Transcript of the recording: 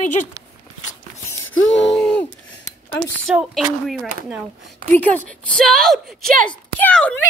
Me just. I'm so angry right now because Toad just killed me!